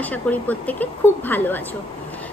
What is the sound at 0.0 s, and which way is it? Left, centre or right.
A woman's voice, centre.